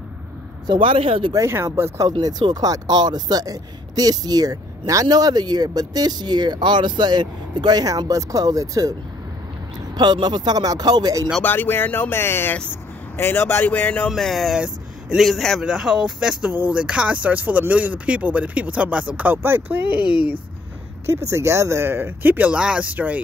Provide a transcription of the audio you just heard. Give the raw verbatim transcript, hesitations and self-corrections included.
So why the hell is the Greyhound bus closing at two o'clock all of a sudden this year? Not no other year, but this year, all of a sudden, the Greyhound bus closed at two. Motherfuckers talking about COVID. Ain't nobody wearing no mask. Ain't nobody wearing no mask. And niggas having a whole festival and concerts full of millions of people, but the people talking about some COVID. Like, please, keep it together. Keep your lies straight.